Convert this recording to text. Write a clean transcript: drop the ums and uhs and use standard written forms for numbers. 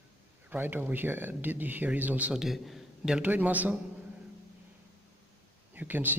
Right over here, here is also the deltoid muscle. You can see.